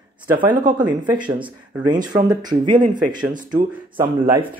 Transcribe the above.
Staphylococcal infections range from the trivial infections to some life